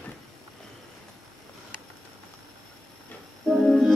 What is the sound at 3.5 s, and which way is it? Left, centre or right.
Music, centre.